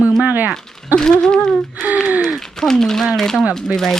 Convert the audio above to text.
มือมากเลยอะ คล่องมือมากเลยต้องแบบไวๆ